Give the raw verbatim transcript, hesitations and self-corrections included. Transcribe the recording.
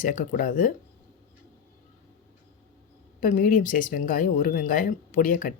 சேர்க்கக்கூடாது. இப்போ medium size வெங்காயம் ஒரு வெங்காயம் பொடியாக கட்.